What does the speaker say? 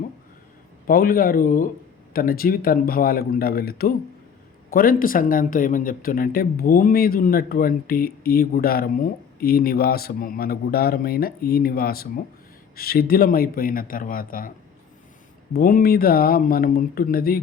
పౌలు గారు తన జీవిత అనుభవాల గుండా వెళుతూ కొరింథు సంఘంతో ఏమని చెప్తున్నంటే, భూమి మీద ఉన్నటువంటి ఈ గుడారము, ఈ నివాసము, మన గుడారమైన ఈ నివాసము శిథిలమైపోయిన తర్వాత భూమి మీద మనం ఉంటున్నది.